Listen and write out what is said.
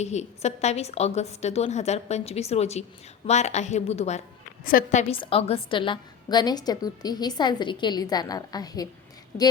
ही 27 August 2025 रोजी, वार आहे बुधवार. 27 ऑगस्टला गणेश चतुर्थी ही साजरी केली जाणार आहे.